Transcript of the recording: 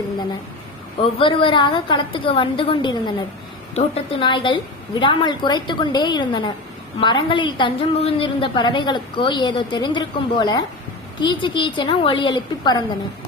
இருந்தன. ஒவ்வொருவராக களத்துக்கு வந்து கொண்டிருந்தனர். தோட்டத்து நாய்கள் விடாமல் குரைத்து கொண்டே இருந்தன. மரங்களில் தஞ்சம் புகுந்திருந்த பறவைகளுக்கோ ஏதோ தெரிந்திருக்கும் போல கீச்சு கீச்சென ஒலி எழுப்பி பறந்தன.